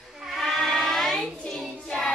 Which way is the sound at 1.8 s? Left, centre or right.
Centre.